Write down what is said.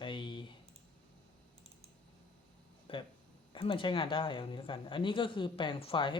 แบบให้มันใช้งานได้อย่างนี้แล้วกัน อันนี้ก็คือแปลงไฟล์ให้